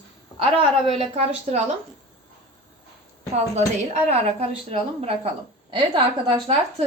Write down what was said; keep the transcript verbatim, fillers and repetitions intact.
Ara ara böyle karıştıralım. Fazla değil. Ara ara karıştıralım, bırakalım. Evet arkadaşlar,